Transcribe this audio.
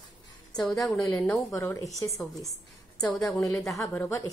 14 गुणिले 9 बरोबर 126, 14 गुणिले 10 बरोबर.